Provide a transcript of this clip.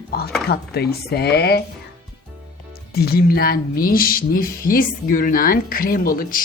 Alt katta ise dilimlenmiş, nefis görünen kremalı.